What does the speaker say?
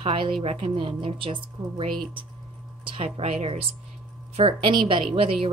Highly recommend. They're just great typewriters for anybody, whether you're